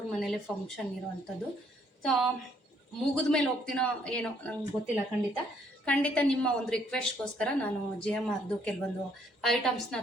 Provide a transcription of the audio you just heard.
ಮನೇಲಿ ಫಂಕ್ಷನ್ ಇರುವಂಥದ್ದು. ಸೊ ಮುಗಿದ ಮೇಲೆ ಹೋಗ್ತೀನೋ ಏನೋ ನಂಗೆ ಗೊತ್ತಿಲ್ಲ. ಖಂಡಿತ ಖಂಡಿತ ನಿಮ್ಮ ಒಂದು ರಿಕ್ವೆಸ್ಟ್ಗೋಸ್ಕರ ನಾನು GMRದು ಕೆಲವೊಂದು ಐಟಮ್ಸ್ನ.